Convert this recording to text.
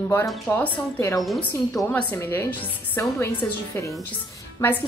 Embora possam ter alguns sintomas semelhantes, são doenças diferentes, mas que